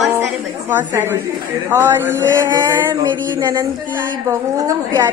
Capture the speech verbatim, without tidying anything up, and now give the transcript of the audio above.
बहुत सारे। और ये है मेरी ननंद की बहू प्यारी।